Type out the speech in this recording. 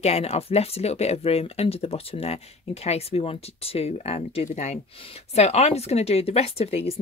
Again, I've left a little bit of room under the bottom there in case we wanted to do the name. So I'm just going to do the rest of these.